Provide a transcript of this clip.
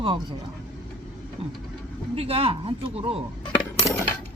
봐보세요. 우리가 한쪽으로.